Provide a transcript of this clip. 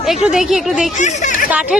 একটু দেখি, একটু দেখি কাঠের।